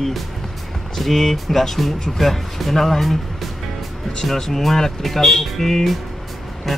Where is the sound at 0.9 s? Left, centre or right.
Centre.